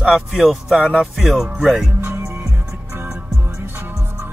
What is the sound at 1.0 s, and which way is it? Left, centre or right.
Speech, centre.